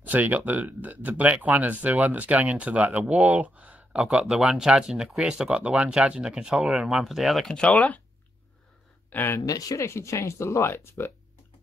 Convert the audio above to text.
So you got the black one is the one that's going into like the wall. I've got the one charging the Quest, I've got the one charging the controller, and one for the other controller. And that should actually change the lights, but.